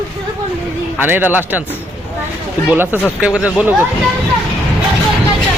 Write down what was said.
आणि एकदा last chance. तू bolus तर सबस्क्राईब करतात, बोल लवकर.